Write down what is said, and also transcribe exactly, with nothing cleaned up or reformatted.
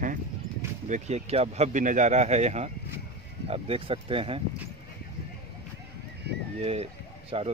हैं। देखिए क्या भव्य नज़ारा है यहाँ, आप देख सकते हैं। ये चारों।